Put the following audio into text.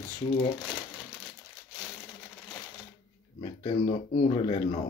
Il suo, mettendo un relè nuovo.